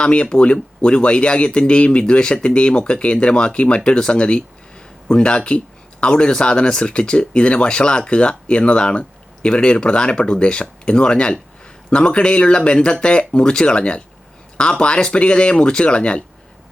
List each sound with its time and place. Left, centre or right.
0.0 s speech: left